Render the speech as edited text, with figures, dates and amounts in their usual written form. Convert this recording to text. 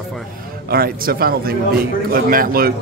All right, so final thing would be Matt Luke.